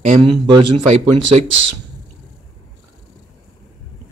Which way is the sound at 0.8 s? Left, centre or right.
Right.